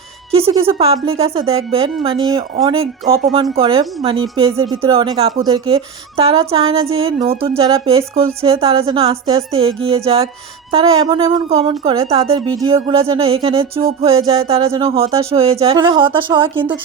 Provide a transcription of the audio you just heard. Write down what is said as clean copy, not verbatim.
কিছু কিছু পাবলিক আছে দেখবেন মানে অনেক অপমান করে, মানে পেজের ভিতরে অনেক আপুদেরকে। তারা চায় না যে নতুন যারা পেজ খুলছে তারা যেন আস্তে আস্তে এগিয়ে যাক। তারা এমন এমন কমেন্ট করে তাদের ভিডিওগুলো যেন এখানে চুপ হয়ে যায়, তারা যেন হতাশ হয়ে যায়। আসলে হতাশ হওয়া কিন্তু।